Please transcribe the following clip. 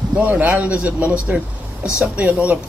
Northern Ireland is administered is simply another